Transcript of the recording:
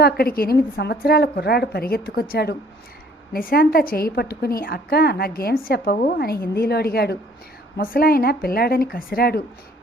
అక్కడికి 8 సంవత్సరాల కుర్రాడు పరిగెత్తుకొచ్చాడు. నిశాంత చేయి పట్టుకుని, అక్క నా గేమ్స్ చెప్పవు అని హిందీలో అడిగాడు. ముసలాయన పిల్లాడని కసిరాడు.